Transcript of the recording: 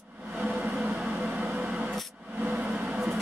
(no speech)